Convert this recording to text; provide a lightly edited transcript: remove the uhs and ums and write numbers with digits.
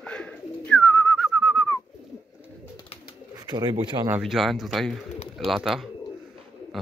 Wczoraj bociana widziałem tutaj lata. Na